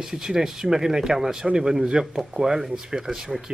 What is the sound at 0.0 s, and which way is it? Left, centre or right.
Speech, centre.